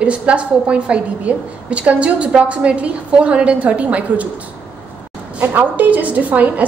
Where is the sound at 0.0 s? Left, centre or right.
Centre.